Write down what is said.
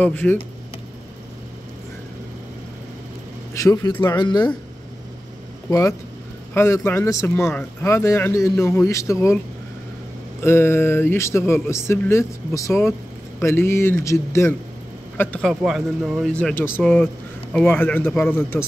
Option، شوف يطلع لنا quiet، هذا يطلع لنا سماعة. هذا يعني انه هو يشتغل split بصوت قليل جدا، حتى خاف واحد انه يزعج الصوت أو واحد عنده فرضا.